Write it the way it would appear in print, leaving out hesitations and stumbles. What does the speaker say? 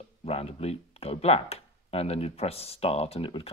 randomly go black. And then you'd press start and it would